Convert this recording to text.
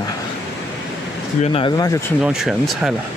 原来的那些村庄全拆了。